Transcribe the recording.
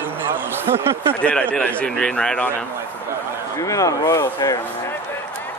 I did. I zoomed in right on him. Zoom in on Royal's hair, man.